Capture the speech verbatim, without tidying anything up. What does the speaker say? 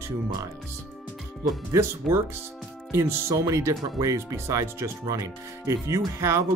two miles. Look, this works in so many different ways besides just running. If you have a